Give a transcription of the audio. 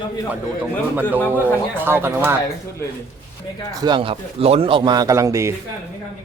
มันดูตรงนี้มันดูเข้ากันมาก ทั้งชุดเลยดิ เครื่องครับ ล้นออกมากำลังดี เมกาหรือเมกา